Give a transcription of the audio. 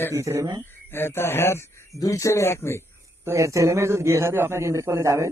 কি ছেলে মেয়ে? তা হ্যাঁ, দুই ছেলে এক মেয়ে। তো এর ছেলে মেয়ে যদি বিয়ে শাদী আপনাকে ইনভাইট করলে যাবেন?